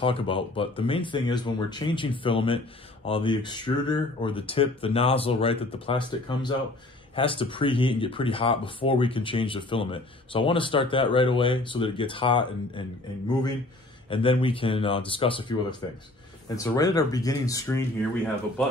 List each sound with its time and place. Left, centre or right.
0.0 s speech: centre
14.1 s speech: centre